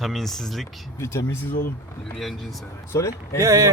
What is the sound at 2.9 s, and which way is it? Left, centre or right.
Speech, left.